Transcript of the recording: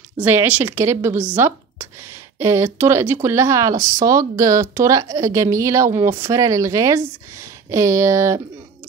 زي عيش الكريب بالظبط. الطرق دي كلها على الصاج، طرق جميلة وموفرة للغاز.